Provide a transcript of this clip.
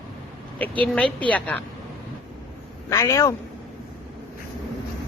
จะกินไหมเปียกอ่ะ มาเร็ว